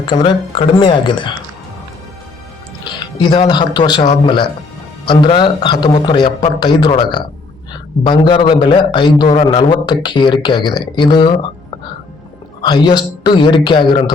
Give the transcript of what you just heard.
ಯಾಕಂದ್ರೆ ಕಡಿಮೆ ಆಗಿದೆ. ಇದಾದ 10 ವರ್ಷ ಆದಮೇಲೆ, ಅಂದ್ರೆ 1975ರೊಳಗೆ ಬಂಗಾರದ ಬೆಲೆ 540ಕ್ಕೆ ಏರಿಕೆ ಆಗಿದೆ. ಇದು ಹೈಯೆಸ್ಟ್ ಏರಿಕೆ ಆಗಿರೋಂಥ.